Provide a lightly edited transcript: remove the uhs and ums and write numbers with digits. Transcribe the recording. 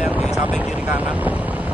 Yang di samping kiri kanan.